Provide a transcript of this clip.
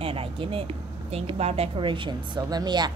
And I didn't think about decorations, so let me